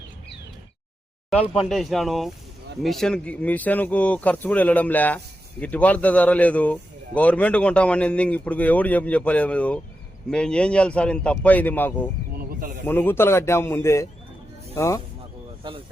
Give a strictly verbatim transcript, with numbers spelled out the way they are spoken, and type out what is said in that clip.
ఎకరాలు పంట వేసినాను. మిషన్ మిషన్కు ఖర్చు కూడా వెళ్ళడంలే, గిట్టుబాటు ధర లేదు. గవర్నమెంట్ కొంటామనేది ఇప్పుడు ఎవడు చెప్ప చెప్పలేదు. మేము ఏం చేయాలి సార్? ఇంత తప్పు అయింది మాకు. మునుగుత్తలు కట్టాము ముందే. ఆ?